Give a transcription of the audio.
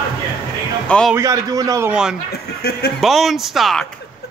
Oh, we got to do another one. Bone stock.